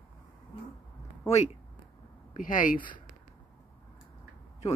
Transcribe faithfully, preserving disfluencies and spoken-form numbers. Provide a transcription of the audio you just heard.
Oi, behave. Do you want